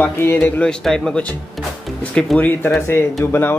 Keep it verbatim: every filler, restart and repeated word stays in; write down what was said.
बाकी ये देख लो इस टाइप में कुछ इसकी पूरी तरह से जो बनावट।